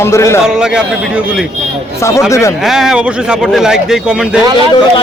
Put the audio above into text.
আলহামদুলিল্লাহ। ভালো লাগে আপনার ভিডিওগুলি। সাপোর্ট দিবেন। হ্যাঁ, অবশ্যই সাপোর্ট দেই, লাইক দেই, কমেন্ট দেই।